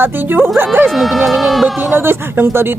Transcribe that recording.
Mati juga guys. Mungkin yang ini yang betina guys. Yang tadi.